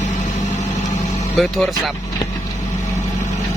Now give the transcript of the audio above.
เบอร์โทรศัพท์